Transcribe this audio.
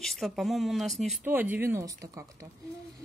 По-моему, у нас не 100, а 90 как-то.